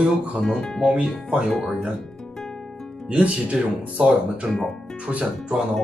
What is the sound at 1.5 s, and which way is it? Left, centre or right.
Speech, centre.